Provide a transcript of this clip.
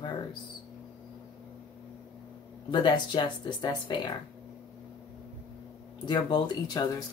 Reverse. But that's justice. That's fair. They're both each other's